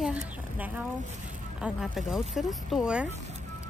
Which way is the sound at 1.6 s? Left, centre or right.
Centre.